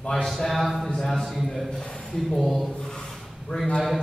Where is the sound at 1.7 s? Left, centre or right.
Left.